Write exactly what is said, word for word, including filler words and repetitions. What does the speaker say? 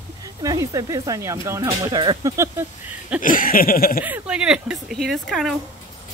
No, he said, piss on you. I'm going home with her. Look at him. He just kind of.